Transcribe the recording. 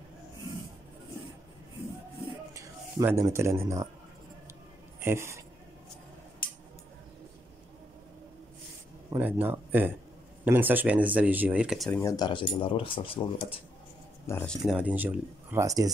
ما عندنا مثلا هنا F، وهنا عندنا E. ما ننساوش بأن الزاوية الجوارية كتساوي 100 درجة، إذا ضروري خصنا نرسمو 100 درجة. إذا غادي نجيو للرأس ديال.